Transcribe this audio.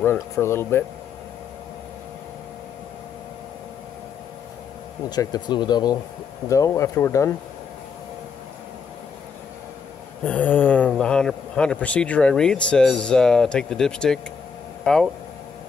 Run it for a little bit. We'll check the fluid level though after we're done. The Honda procedure I read says take the dipstick out.